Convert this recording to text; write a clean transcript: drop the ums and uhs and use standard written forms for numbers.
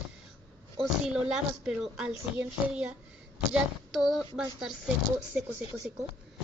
O si lo lavas, pero al siguiente día ya todo va a estar seco, seco, seco, seco.